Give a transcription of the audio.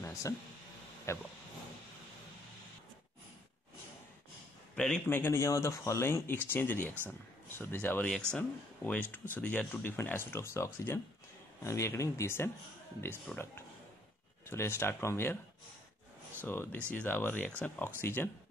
Mentioned above. Predict mechanism of the following exchange reaction. So this is our reaction OH2. So these are two different isotopes of oxygen, and we are getting this and this product. So let's start from here. So this is our reaction, oxygen.